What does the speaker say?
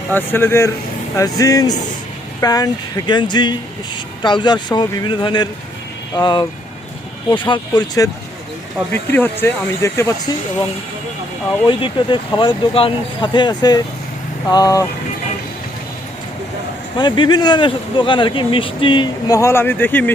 ছেলেদের jeans pant, গেঞ্জি, trouser সহ বিভিন্ন ধরনের পোশাক পরিচ্ছদ বিক্রি হচ্ছে আমি দেখতে পাচ্ছি। এবং ওই দিকটাতে খাবারের দোকান, সাথে আছে মানে বিভিন্ন ধরনের দোকান আর কি, মিষ্টি মহল আমি দেখি।